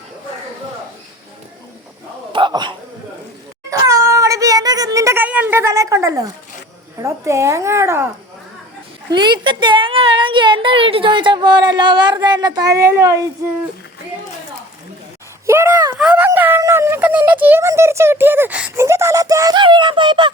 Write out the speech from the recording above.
നിന്റെ കൈ എന്റെ തലേ കൊണ്ടല്ലോ. എടാ തേങ്ങടാ. നീക്ക് തേങ്ങ വേണമെങ്കിൽ എന്റെ വീട്ടിൽ ചോദിച്ചാ പോരല്ലോ, വെറുതെ എന്റെ തലയിൽ ഒഴിച്ച്. എടാ, അവൻ കാരണം നിനക്ക് നിന്റെ ജീവൻ തിരിച്ചു കിട്ടിയത്. നിന്റെ തല തേങ്ങ വീഴാൻ പോയപ്പോ.